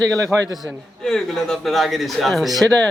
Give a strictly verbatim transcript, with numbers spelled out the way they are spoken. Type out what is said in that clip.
এগুলো খাওয়াইতেছেন? এগুলো তো আপনার আগের এসে আছে। সেটাই।